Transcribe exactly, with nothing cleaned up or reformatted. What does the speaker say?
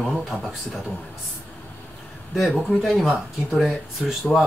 のタンパク質だと思います。で、僕みたいには筋トレする人は。